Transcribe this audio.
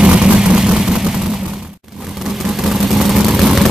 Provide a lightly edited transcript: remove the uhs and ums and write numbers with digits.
(no speech)